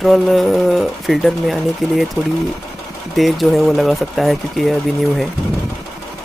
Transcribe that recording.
Petrol filter में आने के लिए थोड़ी देर जो है वो लगा सकता है, क्योंकि ये अभी न्यू है।